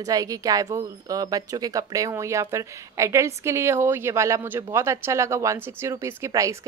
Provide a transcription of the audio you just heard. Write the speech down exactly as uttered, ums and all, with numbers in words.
जाएगी, क्या वो बच्चों के कपड़े हों या फिर एडल्ट्स के लिए हो। ये वाला मुझे बहुत अच्छा लगा one sixty rupees की प्राइस।